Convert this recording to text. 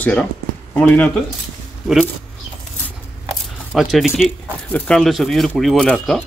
തരാം. നമ്മളിതിനകത്ത് ഒരു ആ ചെടിക്ക് വെക്കാനുള്ള ചെറിയൊരു കുഴി പോലെ ആക്കുക.